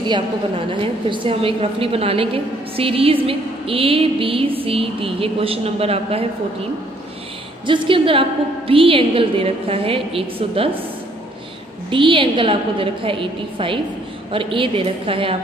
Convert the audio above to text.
आपको बनाना है। फिर से हम एक रफली बना लेंगे सीरीज में ABCD। ये क्वेश्चन नंबर आपका है 14, जिसके अंदर आपको बी एंगल दे रखा है 110, डी एंगल आपको दे रखा है 85 और ए दे रखा है।